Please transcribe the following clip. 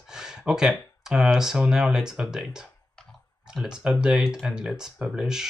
Okay, so now let's update. Let's update and let's publish.